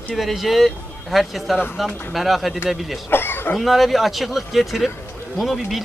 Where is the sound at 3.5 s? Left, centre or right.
Centre.